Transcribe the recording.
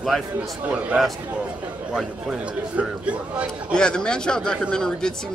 Life in the sport of basketball while you're playing it is very important. Yeah, the Manchild documentary did seem